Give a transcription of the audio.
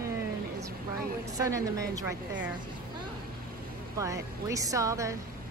Moon is right, sun and the moon's right there. But we saw the